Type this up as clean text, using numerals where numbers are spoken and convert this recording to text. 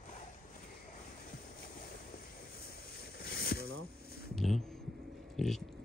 No. You just.